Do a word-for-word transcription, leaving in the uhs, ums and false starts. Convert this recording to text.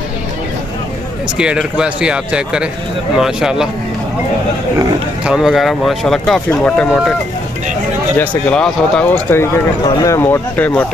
इसकी अडर कैपेसिटी आप चेक करें, माशाल्लाह। थान वगैरह माशाल्लाह काफ़ी मोटे मोटे, जैसे गिलास होता है उस तरीके के थान है, मोटे मोटे।